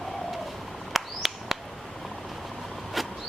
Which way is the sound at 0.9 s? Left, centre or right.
Centre.